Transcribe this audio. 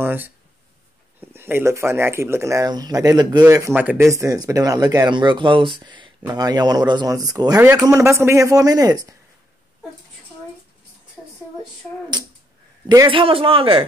Ones. They look funny. I keep looking at them. Like, they look good from like a distance, but then when I look at them real close, nah, you don't want to wear those ones to school. Hurry up, come on, the bus gonna be here in 4 minutes. I'm trying to see what shirt. There's how much longer?